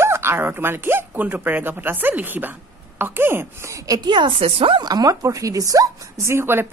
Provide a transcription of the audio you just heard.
আৰু তোমালোকে কোনটো পেৰাগ্ৰাফত আছে লিখিবা। অ'কে, এতিয়া আছে চোৱা, মই পঢ়ি দিছো যিসকলে।